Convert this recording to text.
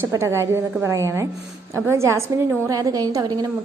മോശപ്പെട്ട കാര്യം എന്നൊക്കെ പറയുകയാണേ. അപ്പോൾ ജാസ്മിനും നൂറ അത് കഴിഞ്ഞിട്ട് അവരിങ്ങനെ.